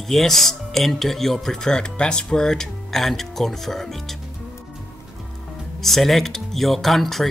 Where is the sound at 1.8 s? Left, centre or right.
Left; by 4.0 s centre.